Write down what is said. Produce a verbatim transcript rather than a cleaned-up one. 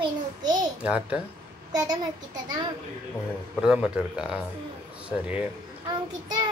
வேணும் இருக்கு. யார்கிட்ட? பிரதமர் கிட்ட தான். ஓ, பிரதமர்கிட்ட இருக்கா? சரி. அவங்க கிட்ட.